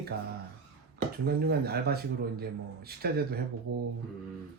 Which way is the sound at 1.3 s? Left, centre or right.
Right.